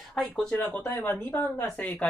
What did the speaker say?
はい、こちら答えは2番が正解。